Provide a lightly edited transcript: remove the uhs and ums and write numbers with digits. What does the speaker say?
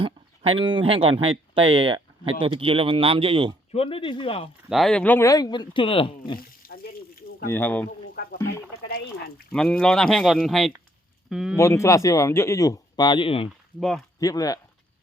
ให้มันแห้งก่อนให้เตะให้ตัวที่เกี่ยวแล้วมันน้ำเยอะอยู่ ชวนด้วยดิพี่บ่าว ได้ลงไปเลยมันชุดเลย ตอนเย็น นี่ครับผม งูกลับกับไปแล้วก็ได้อีกหัน มันรอน้ำแห้งก่อนให้บนโซลาร์เซลล์อะมันเยอะอยู่ปลาเยอะอยู่ บ่ เพียบเลยอะ